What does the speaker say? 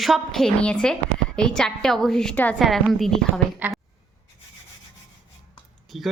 সব খেয়ে নিয়েছে, এই চারটে অবশিষ্ট আছে, আর এখন দিদি খাবে।